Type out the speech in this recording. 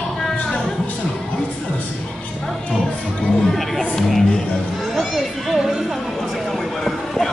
吉田を殺したのはあいつらですよ。きっとそこにすんげえ大事。だってすごいお兄さんの。